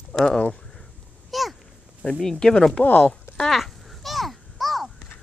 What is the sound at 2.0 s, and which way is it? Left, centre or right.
Speech, centre.